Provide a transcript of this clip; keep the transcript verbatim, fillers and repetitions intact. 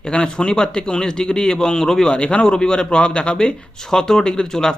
এখানে শনিবার থেকে উনিশ ডিগ্রি এবং রবিবার, এখানেও রবিবারের প্রভাব দেখাবে, সতেরো ডিগ্রিতে চলে আসতে।